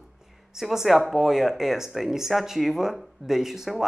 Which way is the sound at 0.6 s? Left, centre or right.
Centre.